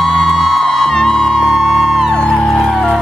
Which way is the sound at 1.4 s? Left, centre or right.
Centre.